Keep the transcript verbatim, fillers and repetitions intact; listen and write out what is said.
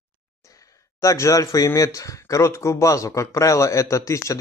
Также альфа имеет короткую базу, как правило, это тысяча.